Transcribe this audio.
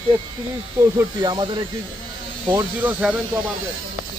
3364 আমাদের একটি 407 কভার।